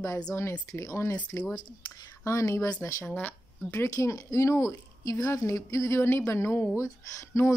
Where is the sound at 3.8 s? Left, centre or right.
Left.